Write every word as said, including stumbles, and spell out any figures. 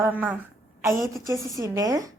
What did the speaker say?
అన్న అవి అయితే చేసేసిండే.